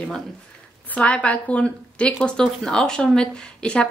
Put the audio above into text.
Jemanden. Zwei Balkon-Dekos durften auch schon mit. Ich habe